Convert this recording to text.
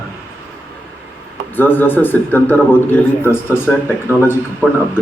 जसजसं स्थित्यंतर होत गेली तसतसं टेक्नॉलॉजी पण अपग्रेड.